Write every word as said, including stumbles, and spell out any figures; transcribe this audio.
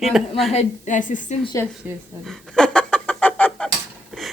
మా head assistant chef చేస్తారు.